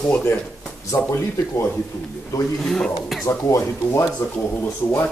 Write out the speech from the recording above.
Ходить за політику агітує, то її право. За кого агітувати, за кого голосувати.